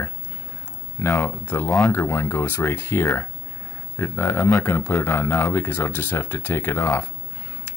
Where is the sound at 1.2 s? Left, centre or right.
Left.